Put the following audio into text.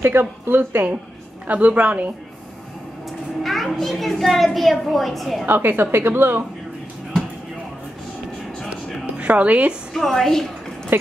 Pick a blue thing. A blue brownie. I think it's gonna be a boy too. Okay, so pick a blue. Charlize? Boy. Pick.